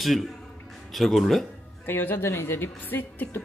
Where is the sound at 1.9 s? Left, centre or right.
Left.